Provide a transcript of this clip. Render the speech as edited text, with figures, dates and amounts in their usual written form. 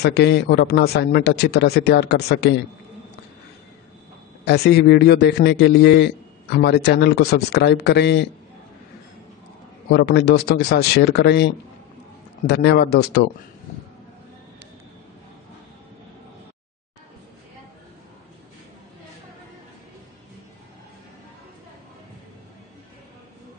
सकें और अपना असाइनमेंट अच्छी तरह से तैयार कर सकें। ऐसी ही वीडियो देखने के लिए हमारे चैनल को सब्सक्राइब करें और अपने दोस्तों के साथ शेयर करें। धन्यवाद दोस्तों।